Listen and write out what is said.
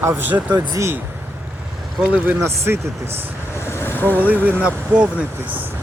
А вже тоді, коли ви насититесь, коли ви наповнитесь.